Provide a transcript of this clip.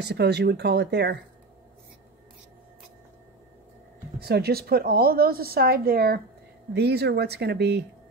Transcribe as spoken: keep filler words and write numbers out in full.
Suppose you would call it there. So just put all of those aside there. These are what's gonna be.